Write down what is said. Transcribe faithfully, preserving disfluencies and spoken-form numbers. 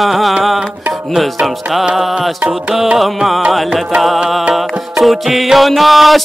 نظم ستاسو د مالتا سوچ یو.